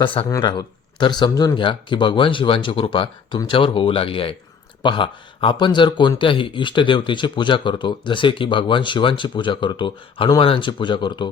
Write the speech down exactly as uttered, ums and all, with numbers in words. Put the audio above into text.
सांगणार आहोत. तर समजून घ्या की भगवान शिवांची कृपा तुमच्यावर होऊ लागली आहे. पहा, आपण जर कोणत्याही इष्टदेवतेची पूजा करतो, जसे की भगवान शिवांची पूजा करतो, हनुमानांची पूजा करतो.